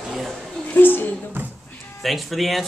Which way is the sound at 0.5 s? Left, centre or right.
Centre.